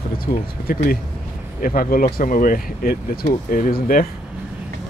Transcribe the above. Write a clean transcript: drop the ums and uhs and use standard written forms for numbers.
For the tools, particularly if I go look somewhere where the tool it isn't there.